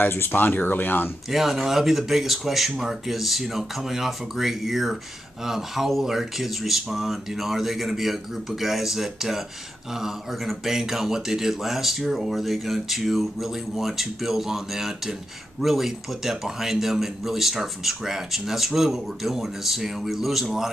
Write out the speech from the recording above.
Respond here early on? Yeah, no, that'll be the biggest question mark is, coming off a great year, how will our kids respond? Are they going to be a group of guys that are going to bank on what they did last year, or are they going to really want to build on that and really put that behind them and really start from scratch? And that's really what we're doing is, we're losing a lot of